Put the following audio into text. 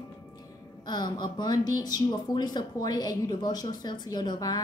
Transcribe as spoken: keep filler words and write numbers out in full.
Um, abundance. You are fully supported and you devote yourself to your divine.